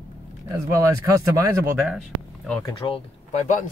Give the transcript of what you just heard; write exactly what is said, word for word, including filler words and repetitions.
as well as customizable dash, all controlled by buttons.